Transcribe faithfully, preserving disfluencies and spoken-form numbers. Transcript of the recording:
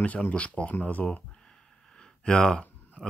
Nicht angesprochen. Also ja.